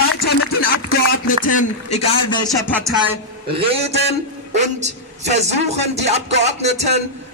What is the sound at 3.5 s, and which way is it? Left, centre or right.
A woman's voice, centre.